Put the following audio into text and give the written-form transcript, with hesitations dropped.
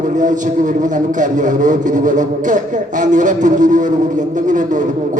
വെള്ളിയാഴ്ചക്ക് വരുമ്പോൾ നമുക്കറിയാം ഓരോ പിരിവുകളൊക്കെ ആ നിറപ്പുഞ്ചിരിയോടുകൂടി എന്തെങ്കിലും ഒന്ന്.